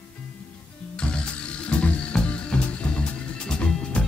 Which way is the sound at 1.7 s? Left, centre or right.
Left.